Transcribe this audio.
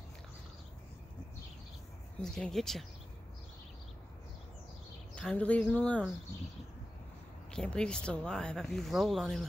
He's gonna get you. Time to leave him alone. Can't believe he's still alive after you've rolled on him.